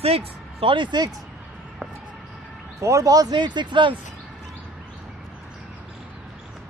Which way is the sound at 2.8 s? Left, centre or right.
Right.